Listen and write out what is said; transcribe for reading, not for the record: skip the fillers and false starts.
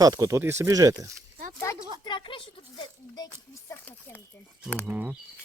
Хатку тут і собі жити. Так, треба кришу тут в деяких місцях накинути. Угу.